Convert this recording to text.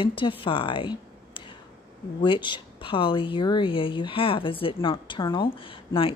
Identify which polyuria you have. Is it nocturnal, night?